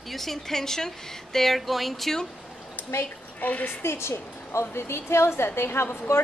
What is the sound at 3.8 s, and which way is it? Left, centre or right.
A woman's voice, left.